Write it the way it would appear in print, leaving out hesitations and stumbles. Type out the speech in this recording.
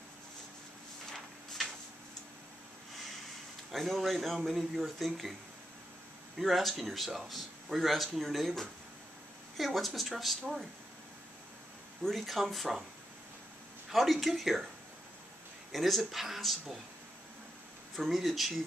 I know right now many of you are thinking, you're asking yourselves, or you're asking your neighbor, hey, what's Mr. F's story? Where'd he come from? How'd he get here? And is it possible for me to achieve